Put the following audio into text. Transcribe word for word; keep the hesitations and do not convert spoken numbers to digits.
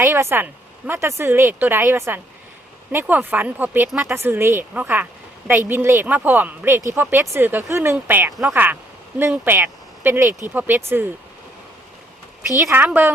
ว่าสั่นมาแตะซื้อเลขตัวใดว่าสั่น ในความฝันพ่อเป็ดมาแตะซื้อเลขเนาะค่ะได้บินเลขมาพร้อมเลขที่พ่อเป็ดซื้อก็คือหนึ่งแปดเนาะค่ะหนึ่งแปดเป็นเลขที่พ่อเป็ดซื้อ ผีถามเบิง